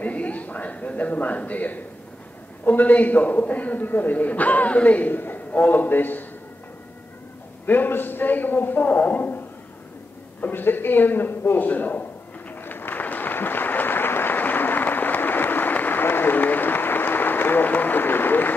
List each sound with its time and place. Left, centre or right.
0.0 s a man's voice: left
7.6 s a man's voice: left
10.5 s a woman's voice: left
12.4 s applause: left